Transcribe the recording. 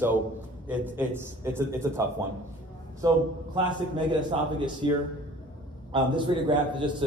So it's a tough one. So classic megaesophagus here. This radiograph is just